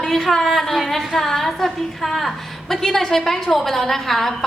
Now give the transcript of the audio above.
สดีค่ะเนยนะคะ สวัสดีค่ะ เมื่อกี้เนยใช้แป้งโชว์ไปแล้วนะคะ